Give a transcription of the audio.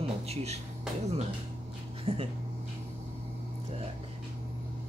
Молчишь? Я знаю. Так.